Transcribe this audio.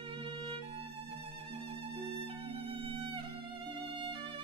(no speech)